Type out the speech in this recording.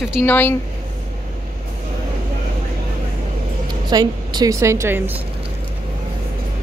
59 to St James.